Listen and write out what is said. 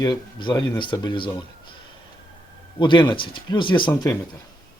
Є взагалі не стабілізоване. 11, плюс є сантиметр.